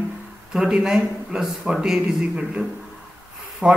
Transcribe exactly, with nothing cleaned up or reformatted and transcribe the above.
thirty-nine plus forty-eight is equal to.